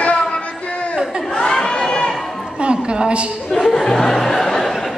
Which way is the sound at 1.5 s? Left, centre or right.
Left.